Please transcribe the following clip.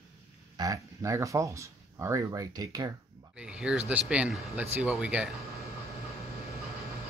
at Niagara Falls. All right, everybody, take care. Here's the spin. Let's see what we get.